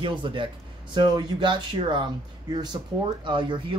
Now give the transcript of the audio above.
Heals the deck. So you got your support, your healer.